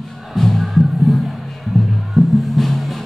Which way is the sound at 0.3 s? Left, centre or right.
Centre.